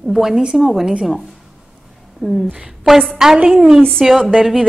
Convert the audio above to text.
Buenísimo, buenísimo. Pues al inicio del video